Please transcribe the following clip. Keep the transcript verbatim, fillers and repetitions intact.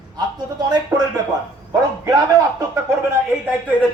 আত্মহত্যা তো অনেক পরের ব্যাপার, বরং গ্রামেও আত্মহত্যা করবে না, এই দায়িত্ব এদের।